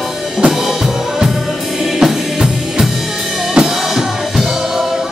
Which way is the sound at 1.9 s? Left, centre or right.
Centre.